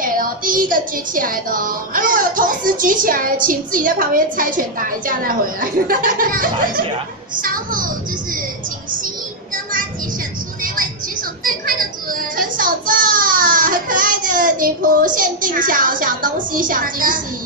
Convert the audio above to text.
哦，第一个举起来的哦。啊，如果有同时举起来，请自己在旁边猜拳打一架再回来。打一下。稍后就是请新英跟麻吉选出那位举手最快的主人。陈手作，很可爱的女仆限定小小东西小惊喜。